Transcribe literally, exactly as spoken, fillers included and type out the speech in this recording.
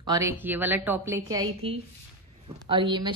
और एक ये वाला टॉप लेके आई थी और ये मैं।